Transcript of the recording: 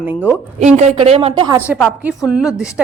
ఇంకా ఇక్కడ ఏమంటే హర్ష పాపకి ఫుల్ దిష్టి.